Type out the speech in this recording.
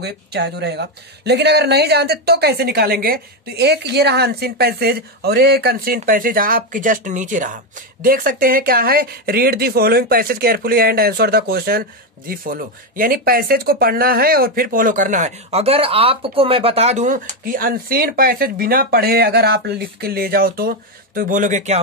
चाहे जो रहेगा, लेकिन अगर नहीं जानते तो कैसे निकालेंगे? तो एक ये रहा अनसीन पैसेज और एक अनसीन पैसेज आपके जस्ट नीचे रहा। देख सकते हैं क्या है, read the following passage carefully and answer the question the follow, यानी पैसेज को पढ़ना है और फिर फॉलो करना है। अगर आपको मैं बता दूं कि अनसीन पैसेज बिना पढ़े अगर आप लिख के ले जाओ तो बोलोगे क्या।